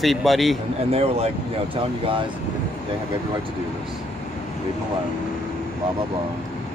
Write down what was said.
Buddy. And they were like, you know, telling you guys they have every right to do this. Leave them alone. Blah, blah, blah.